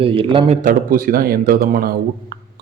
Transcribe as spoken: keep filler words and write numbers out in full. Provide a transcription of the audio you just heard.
எல்லாமே தடுப்பூசி தான், எந்த விதமான.